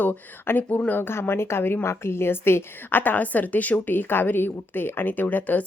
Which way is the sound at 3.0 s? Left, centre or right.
Left.